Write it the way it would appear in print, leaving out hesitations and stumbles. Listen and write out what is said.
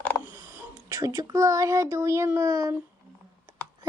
Çocuklar, hadi uyanın.